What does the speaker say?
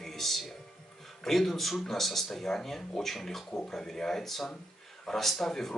Прединсультное состояние очень легко проверяется. Расставив